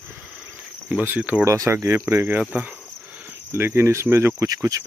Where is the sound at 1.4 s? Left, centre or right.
Right.